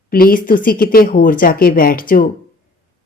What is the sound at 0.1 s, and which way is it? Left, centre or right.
Speech, left.